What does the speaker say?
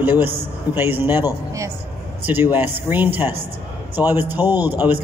Lewis, who plays Neville, Yes. to do a screen test. So I was told I was